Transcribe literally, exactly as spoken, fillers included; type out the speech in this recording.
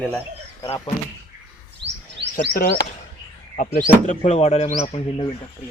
आहे, कारण आपण क्षेत्र आपलं क्षेत्रफळ वाढवल्यामुळे आपण हे नवीन ट्रॅक्टर.